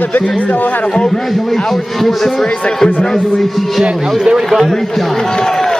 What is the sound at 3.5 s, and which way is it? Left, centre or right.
A man's voice, centre.